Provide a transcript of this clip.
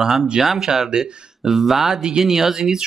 هم جمع کرده و دیگه نیازی نیست.